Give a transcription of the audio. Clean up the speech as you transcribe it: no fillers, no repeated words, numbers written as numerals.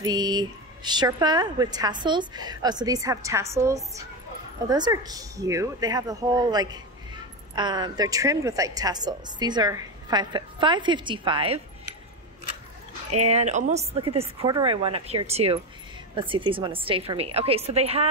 The Sherpa with tassels. Oh, so these have tassels. Oh, those are cute. They have the whole, like, they're trimmed with like tassels. These are $5.55. And almost look at this corduroy one up here too. Let's see if these want to stay for me. Okay, so they have